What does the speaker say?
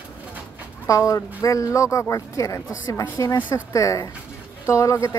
Para volver loco a cualquiera. Entonces imagínense ustedes todo lo que